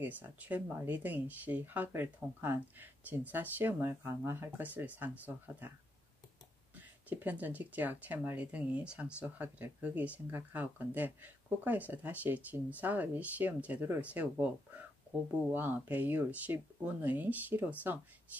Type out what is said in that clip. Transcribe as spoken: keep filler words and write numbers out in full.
사 최만리 등이 시학을 통한 진사시험을 강화할 것을 상소하다. 집현전 직지학 최만리 등이 상소하기를 극히 생각하옵건대 국가에서 다시 진사의 시험 제도를 세우고 고부와 배율, 십운의 시로서.